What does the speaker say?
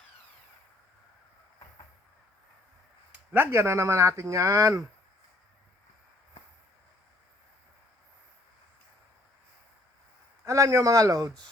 Lagyan na naman natin yan. Alam nyo mga loads,